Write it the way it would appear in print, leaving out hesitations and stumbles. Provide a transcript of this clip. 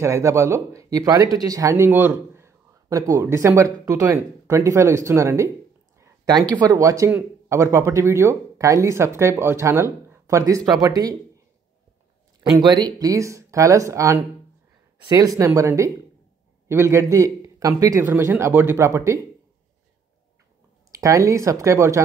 హైదరాబాద్లో. ఈ ప్రాజెక్ట్ వచ్చేసి handing over మనకు డిసెంబర్ 2025లో ఇస్తున్నారండి. Thank you for watching our property video. Kindly subscribe our channel. For this property enquiry, please call us on sales number అండి. You will get the complete information about the property. Kindly subscribe our channel.